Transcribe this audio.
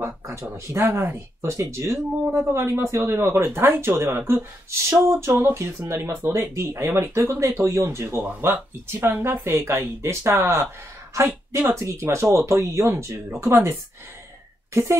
輪っか状のひだがあり、そして絨毛などがありますよというのは、これ大腸ではなく小腸の記述になりますので、D 誤りということで、問い45番は1番が正解でした。はい。では次行きましょう。問い46番です。血液